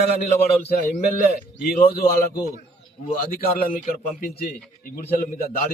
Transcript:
నిలబడవలసిన MLA ఈ రోజు వాళ్లకు అధికారులను ఇక్కడ పంపించి ఈ గుడిసెల మీద దాడి.